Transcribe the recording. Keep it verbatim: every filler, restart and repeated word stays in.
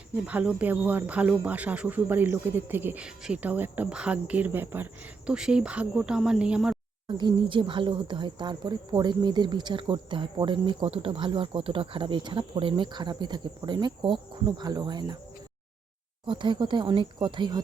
যে ভালো ব্যবহার, ভালোবাসা শ্বশুরবাড়ির লোকেদের থেকে, সেটাও একটা ভাগ্যের ব্যাপার। তো সেই ভাগ্যটা আমার নেই। আমার আগে নিজে ভালো হতে হয়, তারপরে পরের মেয়েদের বিচার করতে হয়, পরের মেয়ে কতটা ভালো আর কতটা খারাপ। এছাড়া পরের মেয়ে খারাপই থাকে, পরের মেয়ে কখনো ভালো হয় না। কথায় কথায় অনেক কথাই।